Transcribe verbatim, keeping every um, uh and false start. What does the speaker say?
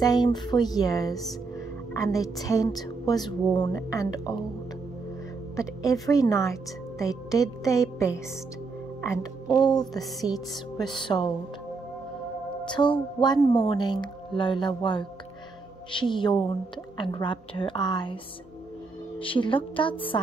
Same for years, and their tent was worn and old. But every night they did their best, and all the seats were sold. Till one morning Lola woke. She yawned and rubbed her eyes. She looked outside.